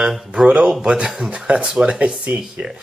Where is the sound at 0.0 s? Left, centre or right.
Centre.